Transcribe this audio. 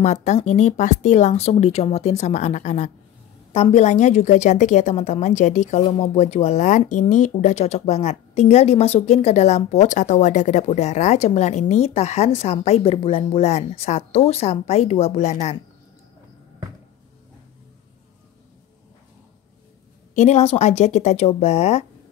Matang ini pasti langsung dicomotin sama anak-anak. Tampilannya juga cantik ya teman-teman, jadi kalau mau buat jualan ini udah cocok banget. Tinggal dimasukin ke dalam pouch atau wadah kedap udara, cemilan ini tahan sampai berbulan-bulan, 1 sampai 2 bulanan. Ini langsung aja kita coba.